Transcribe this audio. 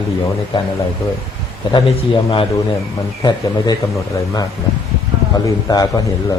เหลียวในการอะไรด้วย แต่ถ้าไม่ชีเอามาดูเนี่ยมันแทบจะไม่ได้กำหนดอะไรมากนะ พอลืมตาก็เห็นเลย